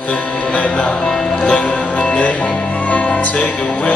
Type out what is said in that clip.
Thing and not lemonade. Take away.